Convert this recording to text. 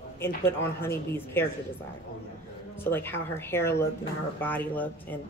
Input on Honeybee's character design. So like how her hair looked and how her body looked and